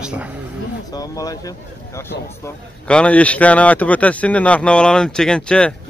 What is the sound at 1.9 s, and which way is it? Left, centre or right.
A man's voice, centre.